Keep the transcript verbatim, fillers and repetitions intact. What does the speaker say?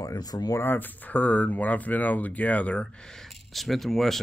And from what I've heard and what I've been able to gather, Smith and Wesson